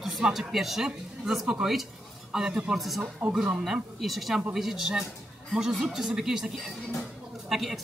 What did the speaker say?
Smaczek pierwszy zaspokoić, ale te porcje są ogromne. I jeszcze chciałam powiedzieć, że może zróbcie sobie kiedyś taki.